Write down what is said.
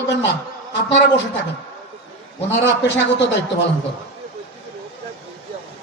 না, আপনারা বসে থাকেন, ওনারা পেশাগত দায়িত্ব পালন করবেন।